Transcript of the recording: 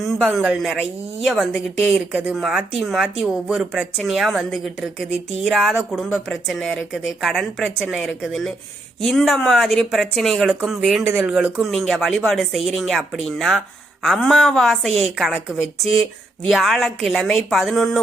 துன்பங்கள் நிறைய வந்துகிட்டே இருக்குது, மாற்றி மாற்றி ஒவ்வொரு பிரச்சனையாக வந்துகிட்டு இருக்குது, தீராத குடும்ப பிரச்சனை இருக்குது, கடன் பிரச்சனை இருக்குதுன்னு இந்த மாதிரி பிரச்சனைகளுக்கும் வேண்டுதல்களுக்கும் நீங்கள் வழிபாடு செய்கிறீங்க அப்படின்னா அமாவாசையை கணக்கு வச்சு வியாழக்கிழமை 11.